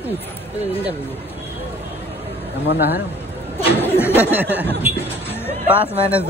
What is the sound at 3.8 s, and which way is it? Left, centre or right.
Speech, centre.